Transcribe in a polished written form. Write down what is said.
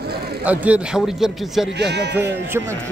ادير الحورية الكساريه هنا في جمعة.